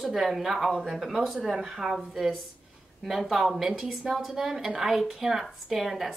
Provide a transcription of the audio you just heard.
Most of them, not all of them, but most of them have this menthol minty smell to them, and I cannot stand that.